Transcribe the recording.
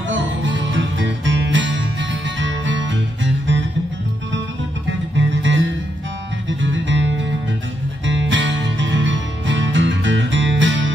(no speech)